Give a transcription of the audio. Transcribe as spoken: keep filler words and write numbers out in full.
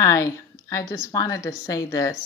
Hi, I just wanted to say this.